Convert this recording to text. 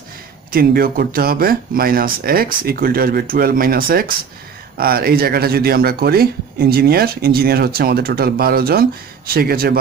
3 বিয়োগ করতে হবে, minus x equal to আসবে 12 মাইনাস এক্স। আর এই জায়গাটা যদি আমরা করি ইঞ্জিনিয়ার, ইঞ্জিনিয়ার হচ্ছে আমাদের টোটাল 12 জন, সেক্ষেত্রে।